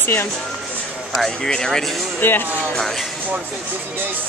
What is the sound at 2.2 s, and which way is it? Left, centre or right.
Speech, left.